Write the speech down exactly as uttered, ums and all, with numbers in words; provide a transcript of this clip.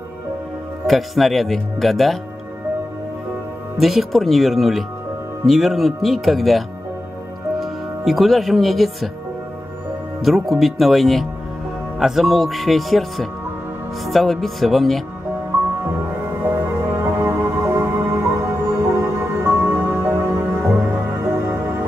как снаряды, года. До сих пор не вернули, не вернут никогда. И куда же мне деться? Друг убит на войне, а замолкшее сердце стало биться во мне.